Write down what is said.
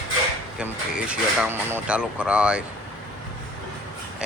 કેમ કે એસી અટાણમાં નો ચાલુ કરાય.